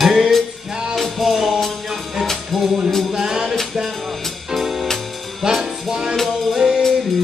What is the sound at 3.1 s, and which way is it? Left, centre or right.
Music, centre.